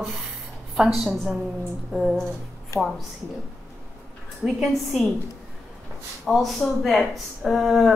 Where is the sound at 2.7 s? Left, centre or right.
Centre.